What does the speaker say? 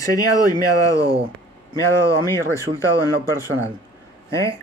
Enseñado y me ha dado a mí resultado en lo personal, ¿eh?